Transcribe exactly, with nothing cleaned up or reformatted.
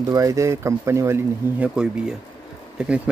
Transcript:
Device है, company वाली नहीं है कोई भी है, लेकिन इसमें।